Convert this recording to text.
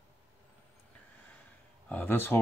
This whole